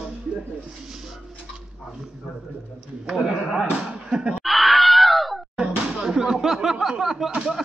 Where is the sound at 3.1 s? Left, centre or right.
Centre.